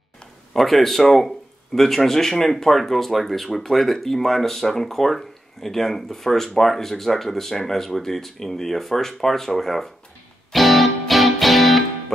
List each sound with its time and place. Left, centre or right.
0.5 s speech: centre
10.5 s music: centre